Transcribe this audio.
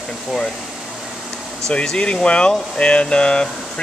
And forth. So he's eating well and pretty.